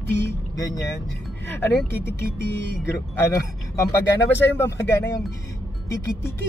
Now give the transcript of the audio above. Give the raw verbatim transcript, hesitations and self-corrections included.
Ganyan. Ano yung kitty-kitty, ano, pampagana. Basta yung pampagana, yung tiki-tiki.